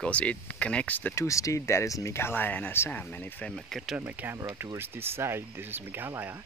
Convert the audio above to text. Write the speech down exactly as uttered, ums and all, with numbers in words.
Because it connects the two states, that is Meghalaya and Assam. And if I turn my camera towards this side, this is Meghalaya.